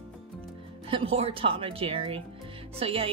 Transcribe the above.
More Tom and Jerry. So yeah,